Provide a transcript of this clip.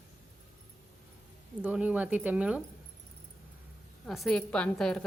दोन्ही वाती त्या मिळून असं एक पान तयार.